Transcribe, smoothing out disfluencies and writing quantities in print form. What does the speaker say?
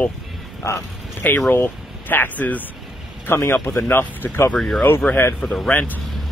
Payroll, taxes, coming up with enough to cover your overhead for the rent.